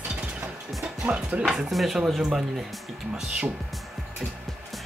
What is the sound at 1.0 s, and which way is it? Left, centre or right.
Chopping, right.